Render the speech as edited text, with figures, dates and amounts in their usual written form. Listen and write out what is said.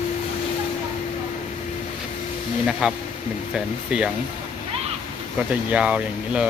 นี่นะครับ100,000เสียง ก็จะยาวอย่างนี้เลย